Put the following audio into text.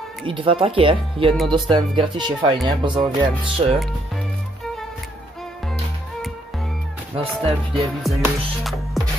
I dwa takie. Jedno dostałem w gratisie, fajnie, bo zamawiałem trzy. Następnie widzę już.